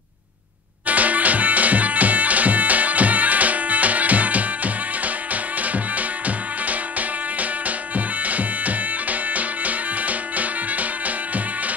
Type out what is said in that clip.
(no speech)